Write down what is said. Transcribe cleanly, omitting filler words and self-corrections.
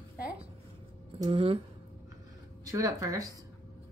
First? Mm-hmm. Chew it up first.